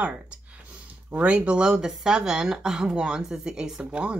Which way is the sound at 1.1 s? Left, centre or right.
Right.